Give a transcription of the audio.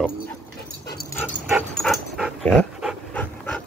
Yeah.